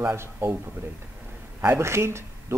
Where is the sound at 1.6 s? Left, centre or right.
Right.